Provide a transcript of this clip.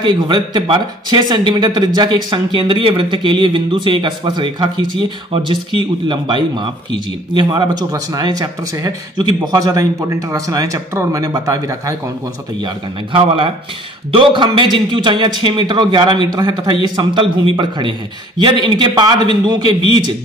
एक वृत्त पर 6 सेंटीमीटर त्रिज्या के एक संकेंद्रीय वृत्त के लिए बिंदु से एक स्पर्श रेखा खींचिए और जिसकी लंबाई माप कीजिए। ये हमारा बच्चों रचनाएं चैप्टर से है, जो कि बहुत ज्यादा इंपॉर्टेंट है रचनाएं चैप्टर, और मैंने बता भी रखा है कौन कौन सा तैयार करना है। घा वाला है, दो खंभे जिनकी ऊंचाइयां 6 मीटर और 11 मीटर है तथा ये समतल भूमि पर खड़े हैं, यदि इनके पाद बिंदुओं के बीच